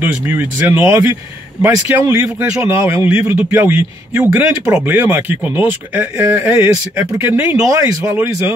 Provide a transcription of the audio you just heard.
2019, mas que é um livro regional, é um livro do Piauí. E o grande problema aqui conosco é esse, é porque nem nós valorizamos.